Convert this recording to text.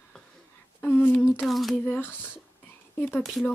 Un Monita en reverse et Papilor.